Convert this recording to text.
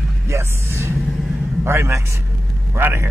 Yes. All right, Max. We're out of here.